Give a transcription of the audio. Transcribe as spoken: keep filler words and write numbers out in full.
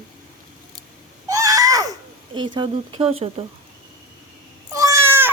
এই সব দুধ খেয়েছো তো?